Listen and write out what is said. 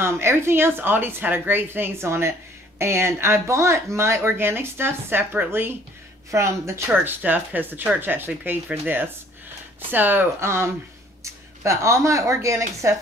Everything else, Aldi's had a great things on it. And I bought my organic stuff separately from the church stuff because the church actually paid for this. So, but all my organic stuff